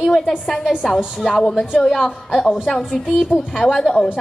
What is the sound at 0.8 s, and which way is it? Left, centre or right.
A woman's voice, centre.